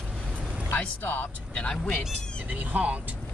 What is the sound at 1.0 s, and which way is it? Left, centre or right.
Speech, left.